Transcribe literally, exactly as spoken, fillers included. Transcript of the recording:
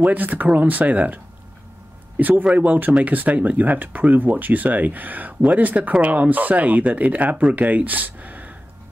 Where does the Quran say that? It's all very well to make a statement. You have to prove what you say. Where does the Quran say that it abrogates?